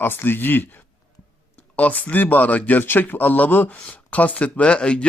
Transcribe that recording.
Asli mana, gerçek anlamı kastetmeye engel.